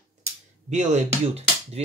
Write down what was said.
Белые бьют две